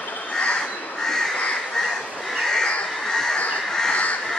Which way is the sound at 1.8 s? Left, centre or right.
Centre.